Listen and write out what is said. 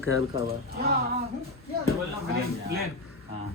હરખા. હા.